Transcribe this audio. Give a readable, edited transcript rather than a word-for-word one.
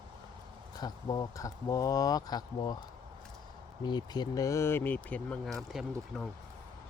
คักบ่ คักบ่ คักบ่ แม่เพ็ญเอ้ย แม่เพ็ญมางามแท้ มึงดูพี่น้อง